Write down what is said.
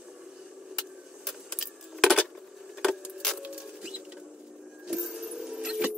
(no speech)